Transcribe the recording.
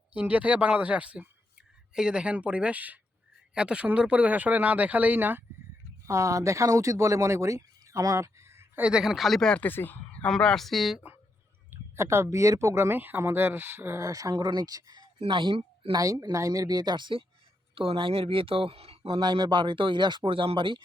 India থেকে বাংলাদেশে আসছি। এই যে দেখেন পরিবেশ, এত সুন্দর পরিবেশ আসলে না দেখালেই না, দেখানো উচিত বলে মনে করি আমার। এই দেখেন খালি পায়ে হাঁটতেছি। আমরা আসছি একটা বিয়ের প্রোগ্রামে, আমাদের সাংগঠনিক নাইমের বিয়েতে আসছি। তো নাইমের বিয়ে তো নাইমের বাড়ি তো ইলাশপুর জামবাড়ি।